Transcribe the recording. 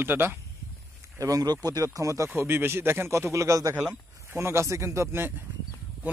মালটাটা এবং রোগ প্রতিরোধ ক্ষমতা খুবই বেশি। দেখেন কতগুলো গাছ দেখালাম, কোনো গাছে কিন্তু আপনি কোনো